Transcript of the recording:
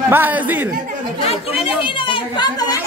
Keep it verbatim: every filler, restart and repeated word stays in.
Va a decir.